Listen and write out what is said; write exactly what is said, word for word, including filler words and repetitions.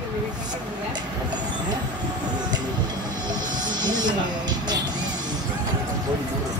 கோயில்.